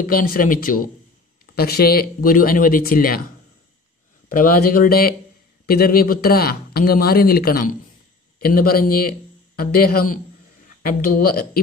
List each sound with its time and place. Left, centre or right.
0.0 s speech: left
4.3 s speech: left